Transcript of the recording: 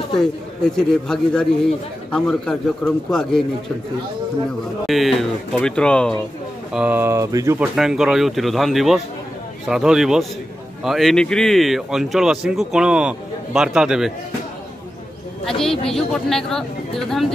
ଏଥିରେ ଭାଗିଦାରୀ ହେଇ ଆମର କାର୍ଯ୍ୟକ୍ରମକୁ ଆଗେଇ ନେଇଛନ୍ତି। ଧନ୍ୟବାଦ। ପବିତ୍ର ବିଜୁ ପଟ୍ଟନାୟକଙ୍କର ଯେଉଁ ତିରୋଧାନ ଦିବସ, ଶ୍ରାଦ୍ଧ ଦିବସ, ଏ ନେଇକରି ଅଞ୍ଚଳବାସୀଙ୍କୁ କ'ଣ ବାର୍ତ୍ତା ଦେବେ? ଆଜି ବିଜୁ ପଟ୍ଟନାୟକର ତିରୋଧାନ।